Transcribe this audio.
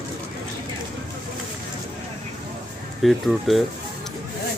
Beetroot.